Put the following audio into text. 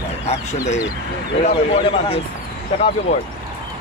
Action day. Take off your board, man. Take off your board.